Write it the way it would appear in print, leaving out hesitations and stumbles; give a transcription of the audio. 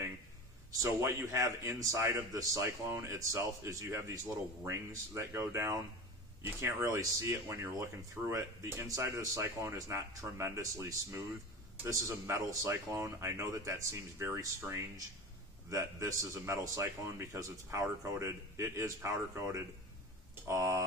So what you have inside of the cyclone itself is you have these little rings that go down. You can't really see it when you're looking through it. The inside of the cyclone is not tremendously smooth. This is a metal cyclone. I know that that seems very strange that this is a metal cyclone because it's powder coated. It is powder coated.